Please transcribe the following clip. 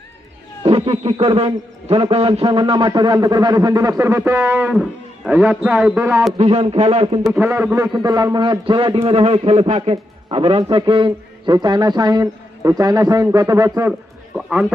Free kick করবেন জনকল্যাণ সংঘ নামাটারি অন্ধকার বাইরে ফেন্ডি বক্সের ভেতর যাত্রায় বেলা দুজন খেলোয়াড়, কিন্তু খেলোয়াড়গুলো কিন্তু লালমনিরহাট জেলা টিমের হয়ে খেলে থাকেন। আবার সেকেন্ড সেই চায়না শাহিন, এই চায়না শাহিন গত বছর।